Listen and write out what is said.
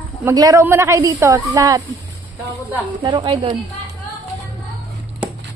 Maglaro muna kayo dito, lahat. Laro kayo doon.